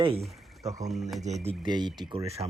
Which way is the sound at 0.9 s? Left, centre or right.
Centre.